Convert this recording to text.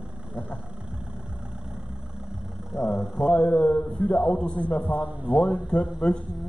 Ja, weil viele Autos nicht mehr fahren wollen, können, möchten.